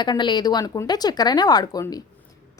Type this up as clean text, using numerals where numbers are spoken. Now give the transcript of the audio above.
లేదు అనుకుంటే చక్కెరనే వాడుకోండి.